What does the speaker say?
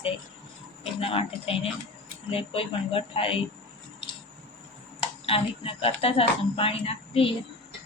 જાય એટલા માટે થઈને. એટલે કોઈ પણ ગઠારી આ રીતના કરતા જશું, પાણી નાખી દઈએ.